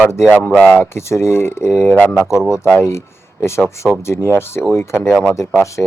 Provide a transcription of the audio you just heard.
দিয়ে আমরা খিচুড়ি রান্না করব, তাই এসব সবজি নিয়ে আসছি। ওইখানে আমাদের পাশে।